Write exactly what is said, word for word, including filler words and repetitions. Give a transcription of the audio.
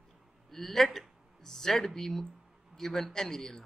Let z be given any real number.